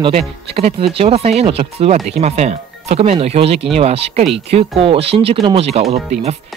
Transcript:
ので、地下鉄千代田線への直通はできません。側面の表示器にはしっかり急行新宿の文字が踊っています。